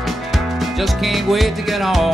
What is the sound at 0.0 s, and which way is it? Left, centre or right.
Music, centre.